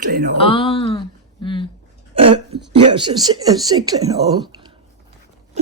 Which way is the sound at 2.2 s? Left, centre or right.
Centre.